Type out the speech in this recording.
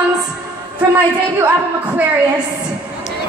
From my debut album, Aquarius.